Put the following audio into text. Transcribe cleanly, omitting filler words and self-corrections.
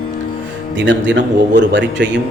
தினம் தினம் ஒவ்வொரு பரீட்சையும்.